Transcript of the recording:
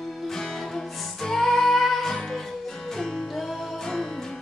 Stand in the window.